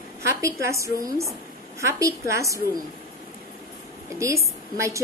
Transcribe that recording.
Happy classrooms, happy classroom. This my